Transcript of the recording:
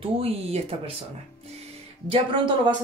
Tú y esta persona. Ya pronto lo vas a